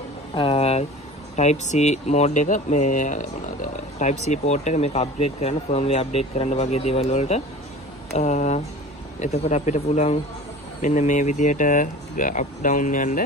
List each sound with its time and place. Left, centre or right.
0.3 s speech: left
4.3 s speech: left